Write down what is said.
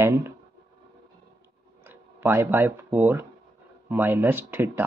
Tan pi by 4 minus theta.